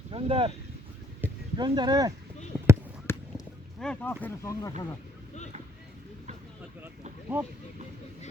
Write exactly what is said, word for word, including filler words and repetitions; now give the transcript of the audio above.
Gönder. Gönder, evet. Evet, aferin sonuna kadar. Hop.